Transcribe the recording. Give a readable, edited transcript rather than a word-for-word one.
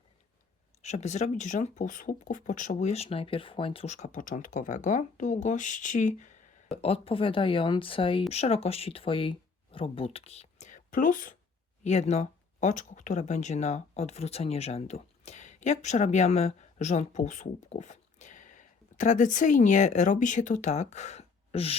Żeby zrobić rząd półsłupków, potrzebujesz najpierw łańcuszka początkowego długości odpowiadającej szerokości Twojej robótki, plus jedno oczko, które będzie na odwrócenie rzędu. Jak przerabiamy rząd półsłupków? Tradycyjnie robi się to tak,